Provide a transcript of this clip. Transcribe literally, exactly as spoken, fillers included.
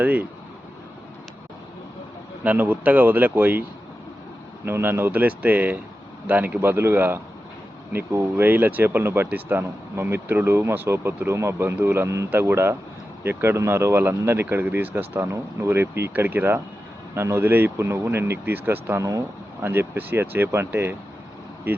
అది నన్ను ఉత్తగా వదలకోయి, నువ్వు నన్ను వదిలేస్తే దానికి బదులుగా నీకు వేల చేపలను పట్టిస్తాను. మా మిత్రులు, మా సోపతులు, మా బంధువులంతా కూడా ఎక్కడున్నారో వాళ్ళందరినీ ఇక్కడికి తీసుకొస్తాను. నువ్వు రేపు ఇక్కడికి రా, నన్ను వదిలేయి ఇప్పుడు నువ్వు, నేను నీకు తీసుకొస్తాను అని చెప్పేసి ఆ చేప అంటే ఈ.